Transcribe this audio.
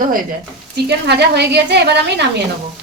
হয়ে যায়। চিকেন ভাজা হয়ে গিয়েছে, এবার আমি নামিয়ে নেবো।